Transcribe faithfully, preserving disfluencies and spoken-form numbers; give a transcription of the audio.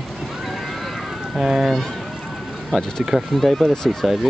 And oh, just a cracking day by the seaside, really.